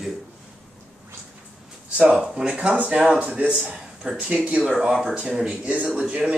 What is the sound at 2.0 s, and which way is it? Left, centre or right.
Speech, centre.